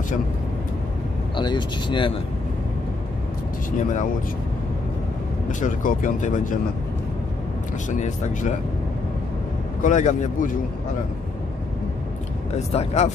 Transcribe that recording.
8, ale już ciśniemy. Ciśniemy na Łódź. Myślę, że koło 5 będziemy. Jeszcze nie jest tak źle. Kolega mnie budził, ale to jest tak, a.